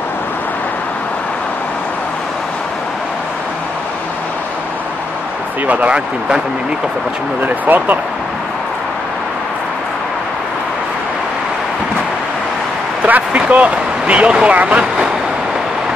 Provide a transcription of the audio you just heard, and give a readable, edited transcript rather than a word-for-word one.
Adesso io vado avanti, intanto il mio amico sta facendo delle foto. Traffico di Yokohama.